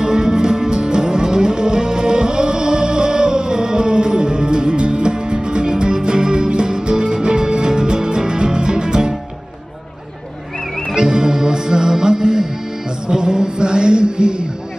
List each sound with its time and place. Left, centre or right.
0.0 s music: right
11.0 s music: right
13.1 s a sound: right